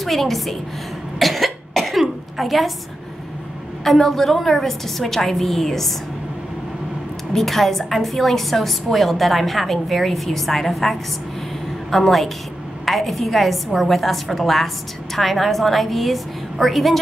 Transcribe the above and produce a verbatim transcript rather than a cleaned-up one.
Waiting to see. I guess I'm a little nervous to switch I Vs because I'm feeling so spoiled that I'm having very few side effects. I'm like, I, if you guys were with us for the last time I was on I Vs, or even